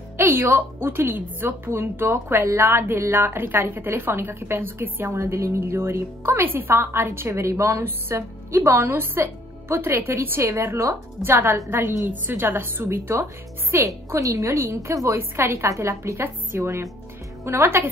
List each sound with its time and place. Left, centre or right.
0.2 s speech: right
5.1 s speech: right
14.1 s a woman's voice: right